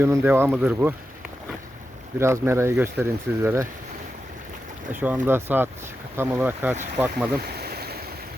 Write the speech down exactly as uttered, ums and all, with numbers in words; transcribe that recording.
Videonun devamıdır bu. Biraz merayı göstereyim sizlere. E, şu anda saat tam olarak kaç bakmadım.